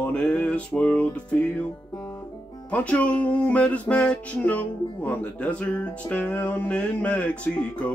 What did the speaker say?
Honest world to feel. Pancho met his match, you know, on the deserts down in Mexico.